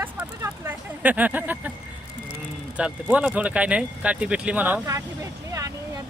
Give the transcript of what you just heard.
चष्मा तर घातलाय. चालतंय, बोला थोडं, काय नाही, काठी भेटली म्हणावं. काठी भेटली आणि या.